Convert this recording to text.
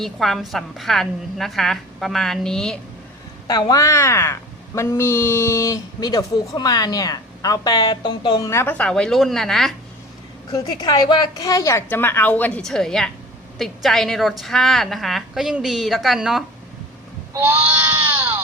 ความสัมพันธ์นะคะ ประมาณนี้ แต่ว่า มันมี The Fool เข้ามาเนี่ย เอาแปลตรงๆนะ ภาษาวัยรุ่นนะนะ คือคล้ายๆว่าแค่อยากจะมาเอากันเฉยๆอะติดใจในรสชาตินะคะ ก็ยังดีแล้วกันเนาะ Wow.